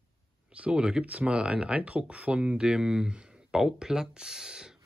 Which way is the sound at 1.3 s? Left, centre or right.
Right.